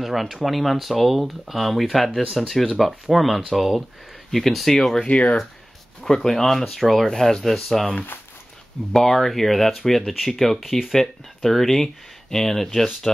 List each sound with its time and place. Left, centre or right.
0.0 s speech: centre
5.0 s speech: left
5.9 s speech: centre
8.9 s speech: centre
10.6 s speech: centre
10.9 s speech: centre